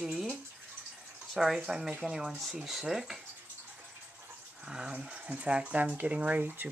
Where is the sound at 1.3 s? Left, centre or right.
Centre.